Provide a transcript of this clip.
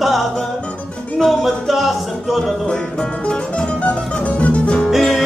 Numa taça toda doida.